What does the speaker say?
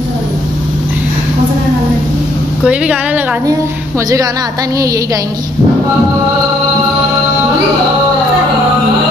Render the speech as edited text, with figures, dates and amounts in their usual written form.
कोई भी गाना लगा दें, मुझे गाना आता नहीं है, यही गाएंगी।